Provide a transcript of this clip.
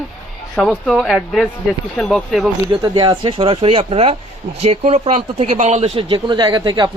সমস্ত address description বক্সে এবং ভিডিওতে দেওয়া আছে। সরাসরি আপনারা যে কোনো প্রান্ত থেকে, বাংলাদেশের যে কোনো জায়গা থেকে।